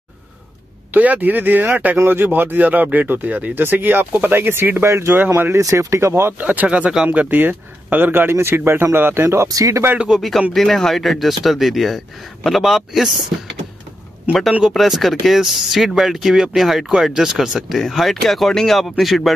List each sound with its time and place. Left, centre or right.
0.9 s speech: right
4.8 s speech: right
5.6 s speech: right
6.4 s speech: right
9.5 s speech: right
9.9 s speech: centre
10.5 s speech: centre
14.7 s speech: centre